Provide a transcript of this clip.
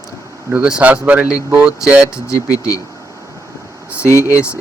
ঢুকে সার্চ বারে লিখব চ্যাট জিপিটি, CHATGPT।